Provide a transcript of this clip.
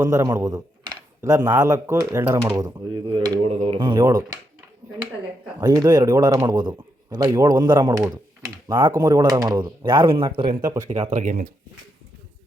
ಒಂದರ ಮಾಡ್ಬೋದು, ಇಲ್ಲ ನಾಲ್ಕು ಎರಡರ ಮಾಡ್ಬೋದು. 5 2 7 ಅದಾವಲ್ಲ. ಹ್ಞೂ, ಏಳು. ಗಣಿತ ಲೆಕ್ಕ. 5 2 ಏಳರ ಮಾಡ್ಬೋದು, ಇಲ್ಲ 7 ಒಂದರ ಮಾಡ್ಬೋದು, 4 3 ಏಳರ ಮಾಡ್ಬೋದು. ಯಾರು ವಿನ್ ಆಗ್ತಾರೆ ಅಂತ ಫಸ್ಟಿಗೆ ಆ ಥರ ಗೇಮ್ ಇದು.